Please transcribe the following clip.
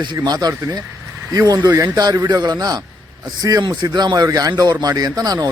ಮಾತಾಡ್ತೀನಿ. ಈ ಒಂದು ಎಂಟೈರ್ ವಿಡಿಯೋಗಳನ್ನು ಸಿಎಂ ಸಿದ್ದರಾಮಯ್ಯ ಅವರಿಗೆ ಹ್ಯಾಂಡ್ ಓವರ್ ಮಾಡಿ ಅಂತ ನಾನು.